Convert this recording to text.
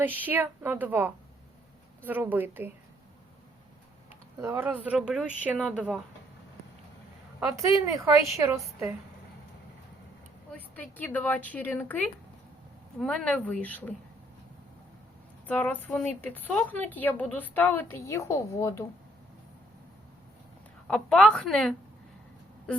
Ще на два зробити. Зараз зроблю ще на два. А цей нехай ще росте. Ось такі два черенки в мене вийшли. Зараз вони підсохнуть, я буду ставити їх у воду. А пахне.